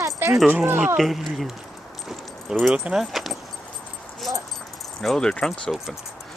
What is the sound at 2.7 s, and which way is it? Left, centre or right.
Speech, centre.